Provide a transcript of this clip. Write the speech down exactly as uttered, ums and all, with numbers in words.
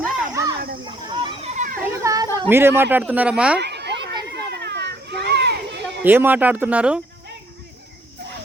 మీరేం ఆట ఆడుతున్నారమ్మా? ఏం ఆట ఆడుతున్నారు?